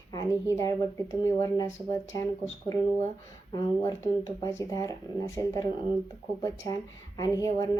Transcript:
आणि ही डाळबट्टी तुम्ही वरणासोबत छान कुस्करून व वरतून तुपाची धार असेल तर खूपच छान. आणि हे वरण.